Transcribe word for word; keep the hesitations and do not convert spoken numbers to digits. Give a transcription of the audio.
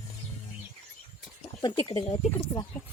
आपण तिकडे जाऊ, तिकडेच राहतो.